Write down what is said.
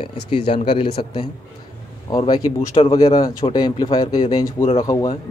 इसकी जानकारी ले सकते हैं। और बाकी बूस्टर वगैरह छोटे एम्पलीफायर का रेंज पूरा रखा हुआ है।